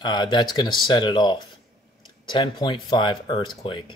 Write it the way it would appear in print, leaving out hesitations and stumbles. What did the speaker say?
That's going to set it off. 10.5 earthquake.